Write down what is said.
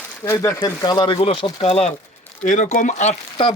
এই দেখেন কালার, এগুলো সব কালার। এরকম 8টা।